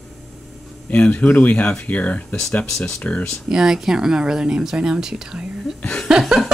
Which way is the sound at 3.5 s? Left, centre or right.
Centre.